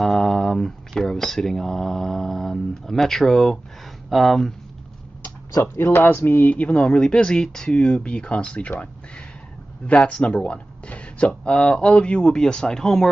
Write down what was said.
Here I was sitting on a metro. So it allows me, even though I'm really busy, to be constantly drawing. That's number one. So all of you will be assigned homework.